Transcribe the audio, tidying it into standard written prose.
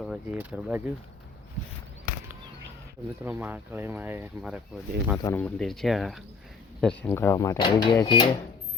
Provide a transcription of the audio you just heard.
હવે જઈએ ઘર બાજુ. તો મિત્રો, મહાકાળીમાં એ અમારા કુળદેવી માતાનું મંદિર છે, દર્શન કરવા માટે આવી ગયા છીએ.